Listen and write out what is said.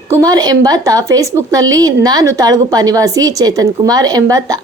ಕುಮಾರ್ ಎಂಬಾತ ಫೇಸ್ಬುಕ್ನಲ್ಲಿ ನಾನು ತಾಳಗುಪ್ಪ ನಿವಾಸಿ ಚೇತನ್ ಕುಮಾರ್ ಎಂಬಾತ.